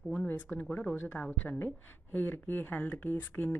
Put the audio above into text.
Spoon వేసుకుని కూడా రోజు తాగొచ్చండి. హెయిర్కి, హెల్త్కి, స్కిన్.